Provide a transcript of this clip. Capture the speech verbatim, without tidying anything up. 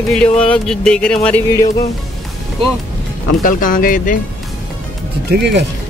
Video वाला जो देख रहे हैं हमारी वीडियो को, को हम कल कहाँ गए थे? जित्ते के घर।